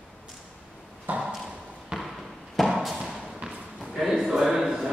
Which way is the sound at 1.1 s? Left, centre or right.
Right.